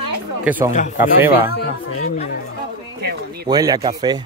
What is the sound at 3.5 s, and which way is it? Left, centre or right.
Speech, centre.